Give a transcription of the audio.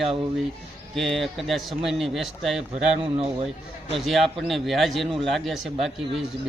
હોવી કે કદાચ સમયની વ્યસ્તતાએ ભરાણું ન હોય તો જે આપણને વ્યાજ એનું લાગે છે બાકી વીજ.